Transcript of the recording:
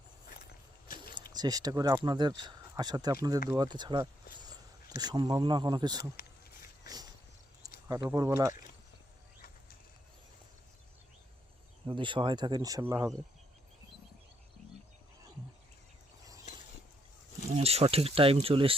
চেষ্টা করে আপনাদের আশাতে, আপনাদের দোয়াতে ছাড়া তো সম্ভব না কোনো কিছু। আর ওপরওয়ালা যদি সহায় থাকে ইনশাল্লাহ হবে। সঠিক টাইম চলে এসছে।